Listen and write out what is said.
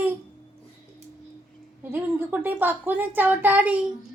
എടി പിങ്കിക്കുട്ടി, പക്കൂനെ ചവിട്ടാടി.